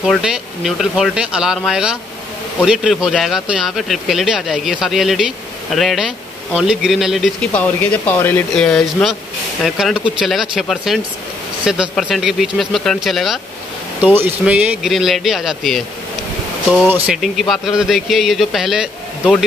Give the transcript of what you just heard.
Fault है, neutral fault है, alarm आएगा और ये ट्रिप हो जाएगा। तो यहाँ पे ट्रिप की एलईडी आ जाएगी। ये सारी एलईडी रेड है, only green LED इसकी पावर की है। जब पावर एलईडी इसमें करंट कुछ चलेगा 6% से 10% के बीच में इसमें करंट चलेगा तो इसमें ये ग्रीन एलईडी आ जाती है। तो सेटिंग की बात करें तो देखिए ये जो पहले दो।